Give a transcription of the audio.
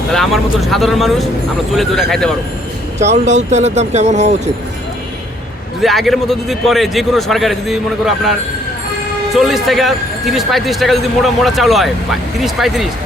তাহলে আমার মতো সাধারণ মানুষ আমরা চলে তুলে খাইতে পারবো। চাউল ডাউল তেলের দাম কেমন হওয়া উচিত? যদি আগের মতো যদি করে যে কোনো সরকারে, যদি মনে করো আপনার 40 টাকা 30-35 টাকা যদি মোটা মোটা চাউল হয়, 30-35।